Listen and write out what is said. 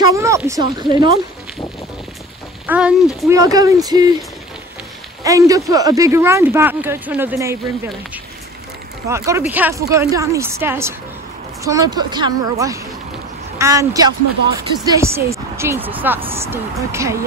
I will not be cycling on. And we are going to end up at a bigger roundabout and go to another neighbouring village. Right, got to be careful going down these stairs. So I'm going to put the camera away and get off my bike because this is, Jesus, that's steep. Okay,